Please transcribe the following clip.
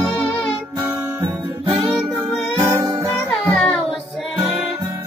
You made the wish that I was.